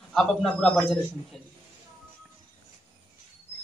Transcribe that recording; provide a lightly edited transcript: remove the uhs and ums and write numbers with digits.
आप अपना पूरा परिचय रखें मुखिया जी।